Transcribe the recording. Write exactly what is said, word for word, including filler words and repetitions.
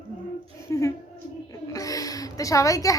তো সবাইকে।